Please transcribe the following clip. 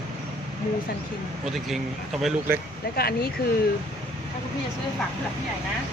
มูซันคิง โมติคิงทำไมลูกเล็ก แล้วก็อันนี้คือ ถ้าคุณพี่จะซื้อฝากผู้หลักผู้ใหญ่นะ